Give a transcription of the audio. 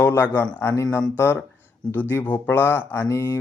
लागन आणि नंतर दुधी भोपळा आणि.